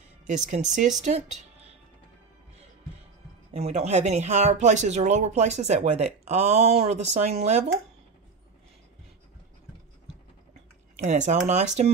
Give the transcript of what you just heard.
is consistent and we don't have any higher places or lower places. That way they all are the same level. And it's all nice and